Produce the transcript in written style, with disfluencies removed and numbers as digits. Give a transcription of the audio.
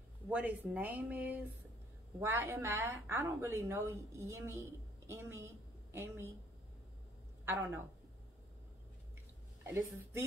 What his name is, YMI, I don't really know. Yemi, Emmy, Amy. I don't know. These